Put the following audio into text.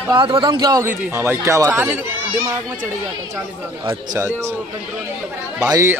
बात बताऊं क्या हो गई थी? हाँ भाई क्या बात है? 40 दिमाग में चढ़ गया था 40 वाला। अच्छा। भाई।